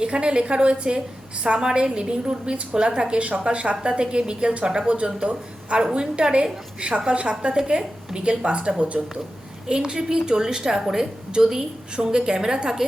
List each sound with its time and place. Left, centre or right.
0.0 s a woman's voice: right
3.2 s a woman's voice: right
8.9 s a woman's voice: centre